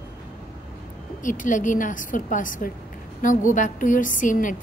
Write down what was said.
It will again ask for password. Now go back to your same Netflix.